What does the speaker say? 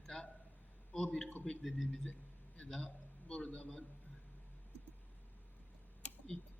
Da o bir köpek dediğimizde ya da burada ben ilk.